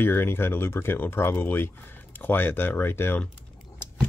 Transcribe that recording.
Or any kind of lubricant would probably quiet that right down.